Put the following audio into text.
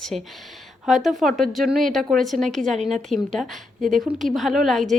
হয়তো ফটোর জন্যই এটা করেছে নাকি জানি না থিমটা। যে দেখুন কি ভালো লাগছে।